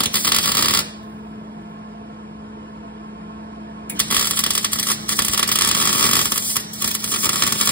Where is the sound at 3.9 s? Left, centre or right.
Centre.